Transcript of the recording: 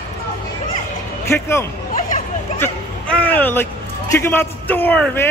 Kick him. Just, like, kick him out the door, man.